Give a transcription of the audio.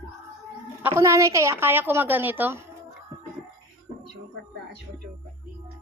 Ako nanay kaya kaya ko maganito. Sukat taas ko sukat.